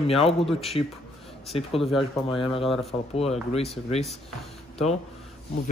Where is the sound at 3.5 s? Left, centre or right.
Centre.